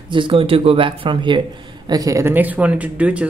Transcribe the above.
Just going to go back from here. Okay, the next one to do, just